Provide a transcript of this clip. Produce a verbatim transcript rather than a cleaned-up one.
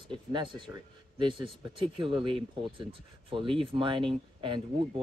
If necessary. This is particularly important for leaf mining and wood.